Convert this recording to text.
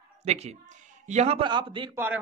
देखिए यहाँ पर आप देख पा रहे